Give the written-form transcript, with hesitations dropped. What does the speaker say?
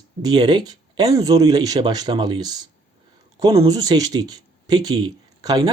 Diyerek en zoruyla işe başlamalıyız. Konumuzu seçtik. Peki kaynak